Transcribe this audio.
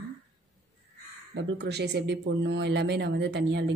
Double crochets எப்படி போடணும் எல்லாமே நான் வந்து தனியாக லிங்க்.